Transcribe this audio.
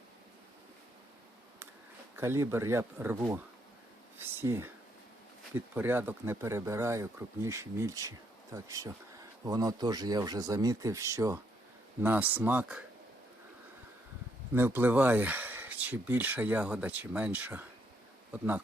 Калібр я рву всі під порядок, не перебираю, крупніші, мільчі. Так що воно теж, я вже замітив, що на смак не впливає, чи більша ягода, чи менша. Однаково.